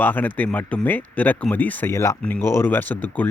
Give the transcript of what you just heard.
வாகனத்தை மட்டுமே இறக்குமதி செய்யலாம். நீங்கள் ஒரு வருஷத்துக்குள்ள.